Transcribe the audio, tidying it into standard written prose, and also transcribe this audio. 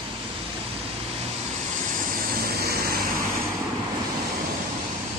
(no speech)